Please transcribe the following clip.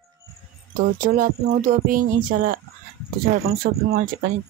ᱛᱚ ᱪᱚᱞᱚ ᱟᱯᱮ ᱦᱚᱸ ᱩᱫᱩᱜ ᱟᱯᱮᱭᱟᱹᱧ ᱤᱧ ᱥᱟᱞᱟᱜ᱾ ᱛᱚ ᱡᱷᱟᱲᱜᱨᱟᱢ ᱥᱚᱯᱤᱝ ᱢᱚᱞ ᱪᱮᱫ ᱞᱮᱠᱟᱧ᱾